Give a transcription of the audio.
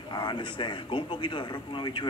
I understand. Con un poquito de arroz con habichuelas.